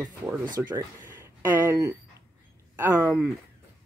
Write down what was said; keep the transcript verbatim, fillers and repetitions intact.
Before the surgery. And, um,